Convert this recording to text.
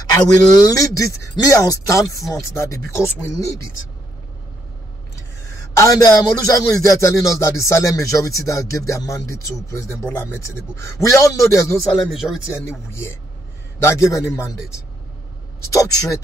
I will lead it. Me, I'll stand front that day because we need it. And Olusegun is there telling us that the silent majority that gave their mandate to President Bola Ahmed Tinubu. We all know there's no silent majority anywhere that gave any mandate. Stop threatening.